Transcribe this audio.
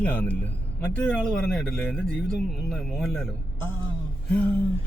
ആവുന്നില്ല. മറ്റേ ആള് പറഞ്ഞ കേട്ടില്ലേ, എന്റെ ജീവിതം ഒന്ന് മോഹൻലാലോ? ആ.